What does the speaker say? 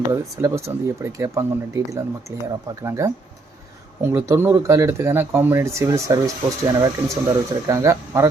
Syllabus வந்து எப்படி கேட்பாங்கன்னு detail வந்து மக்கள் யாராக பார்க்குறாங்க. உங்களுக்கு 90 கால் இடத்துக்கான combined civil service போஸ்ட்டுக்கான vacancy வந்து அறிவிச்சிருக்காங்க.